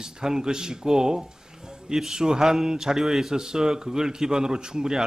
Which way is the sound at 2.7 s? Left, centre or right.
Centre.